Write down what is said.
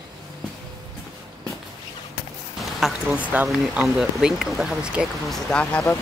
Achter ons staan we nu aan de winkel. Daar gaan we eens kijken of we ze daar hebben.